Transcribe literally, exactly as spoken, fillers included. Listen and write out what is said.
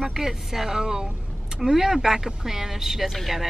Market, so I mean, we have a backup plan if she doesn't get it.